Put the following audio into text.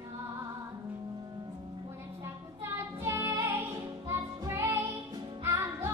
When I tackle the day that's great and.